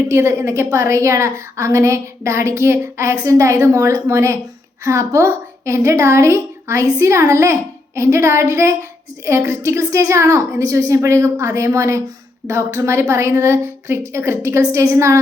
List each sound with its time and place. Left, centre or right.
0.1 s a woman's voice: right